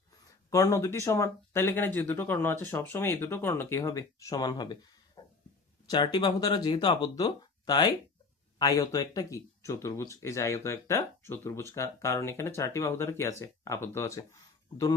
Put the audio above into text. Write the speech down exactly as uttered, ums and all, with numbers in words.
কর্ণ দুটি সমান, তাহলে এখানে যে দুটো কর্ণ আছে সবসময় এই দুটো কর্ণ কি হবে? সমান হবে। চারটি বাহু দ্বারা যেহেতু আবদ্ধ, তাই আয়ত একটা কি? চতুর্ভুজ। এই যে আয়ত একটা চতুর্ভুজ, কারণ এখানে চারটি বাহু দ্বারা কি আছে? আবদ্ধ আছে।